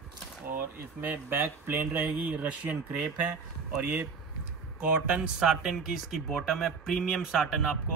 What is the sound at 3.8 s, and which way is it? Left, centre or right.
Speech, right.